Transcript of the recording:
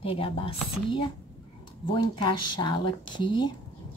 Pegar a bacia, vou encaixá-la aqui.